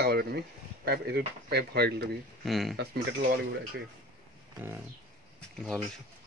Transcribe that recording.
Lagabo tumi. Pipe, etu pipe bhorai dile tumi. Plus meter to lagabo lagibo এইটোৱে। Bhal hoise.